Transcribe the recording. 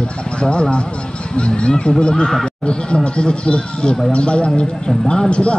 Bola masih belum bisa nomor 10 dibayang-bayangi, tendangan sudah.